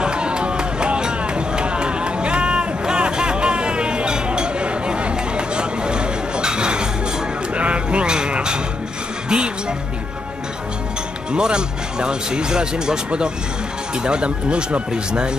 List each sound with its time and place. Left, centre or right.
0.0 s run: right
7.5 s music: right
11.3 s speech: right